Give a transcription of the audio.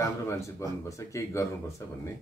राम्रो मान्छे बन्नुपर्छ, केही गर्नुपर्छ भन्ने।